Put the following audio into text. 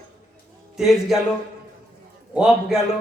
তেজ গেল, অফ গেল।